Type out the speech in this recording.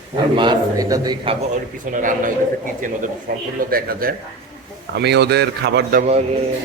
আর মাছ এটাতেই খাবো। ওর পিছনে রান্না হইতেছে, কিচেন ওদের সম্পূর্ণ দেখা যায়। আমি ওদের খাবার দাবার।